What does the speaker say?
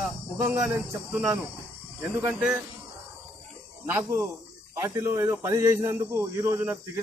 ముఖంగా నేను చెప్తున్నాను. ఎందుకంటే నాకు పార్టీలో ఏదో పని చేసినందుకు ఈ రోజు నాకు టికెట్.